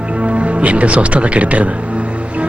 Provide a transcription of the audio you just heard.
എന്റെ സ്വസ്ഥത കെടുത്തരുത്.